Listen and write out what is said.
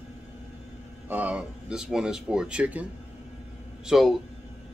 This one is for chicken. So.